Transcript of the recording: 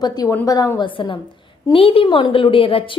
39ஆம் வசனம். நீதிமான்களுடைய.